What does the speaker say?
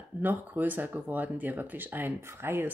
noch größer geworden, dir wirklich ein freies